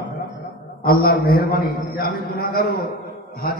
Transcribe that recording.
আল্লাহর মেহেরবানি যে আমি গুনাহগারও হাজি।